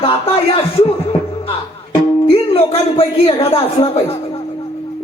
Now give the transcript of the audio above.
दाता या शूर, तीन लोकांपैकी एखादा असला पाहिजे.